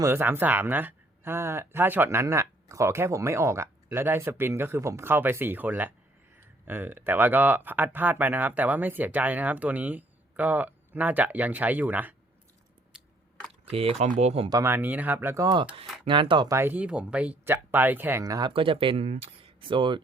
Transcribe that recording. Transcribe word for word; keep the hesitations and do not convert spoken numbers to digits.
มอสามสามนะ ถ้าถ้าช็อตนั้นน่ะ ขอแค่ผมไม่ออกอะ่ะ แล้วได้ spin ก็คือผมเข้าไปสี่คนแล้ว เออ แต่ว่าก็พลาดพลาดไปนะครับ แต่ว่าไม่เสียใจนะครับ ตัวนี้ก็น่าจะยังใช้อยู่นะ โอเค combo ผมประมาณนี้นะครับ แล้วก็งานต่อไปที่ผมไปจะไปแข่งนะครับ ก็จะเป็นโซ